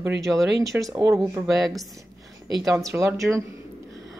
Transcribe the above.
Jolly Ranchers or Whopper bags, 8 ounce or larger.